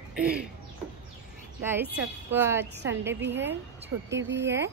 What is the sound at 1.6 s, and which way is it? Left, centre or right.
A woman's voice, centre.